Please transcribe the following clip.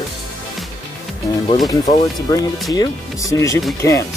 And we're looking forward to bringing it to you as soon as we can.